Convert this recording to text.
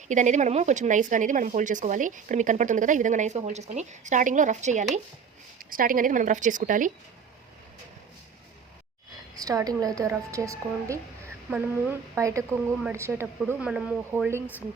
ఇది అనేది మనము కొంచెం నైస్గా అనేది మనం హోల్డ్ చేసుకోవాలి. ఇక్కడ మీకు కనపడుతుంది కదా, ఈ విధంగా నైస్గా హోల్డ్ చేసుకొని స్టార్టింగ్లో రఫ్ చేయాలి. స్టార్టింగ్ అనేది మనం రఫ్ చేసుకుంటాలి. స్టార్టింగ్లో అయితే రఫ్ చేసుకోండి. మనము బయట కొంగు మడిచేటప్పుడు మనము హోల్డింగ్స్.